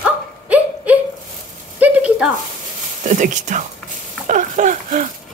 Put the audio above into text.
あ、出てきた。出てきた。